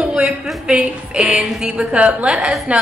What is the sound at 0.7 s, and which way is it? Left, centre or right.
A woman's voice, right.